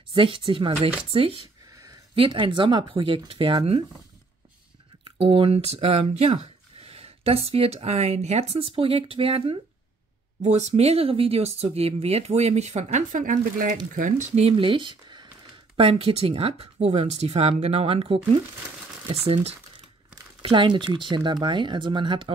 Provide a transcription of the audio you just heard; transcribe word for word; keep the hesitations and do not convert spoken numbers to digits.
sechzig mal sechzig. Wird ein Sommerprojekt werden. Und ähm, ja, das wird ein Herzensprojekt werden, wo es mehrere Videos zu geben wird, wo ihr mich von Anfang an begleiten könnt, nämlich beim Kitting Up, wo wir uns die Farben genau angucken. Es sind kleine Tütchen dabei, also man hat auch